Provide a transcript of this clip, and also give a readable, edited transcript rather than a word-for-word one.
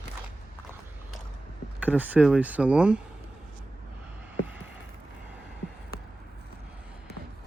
Красивий салон.